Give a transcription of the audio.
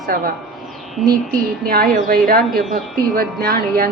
असावा. नीती, न्याय, वैराग्य, भक्ती व ज्ञान.